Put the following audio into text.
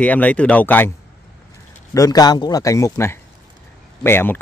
Thì em lấy từ đầu cành. Đơn cam cũng là cành mục này. Bẻ một.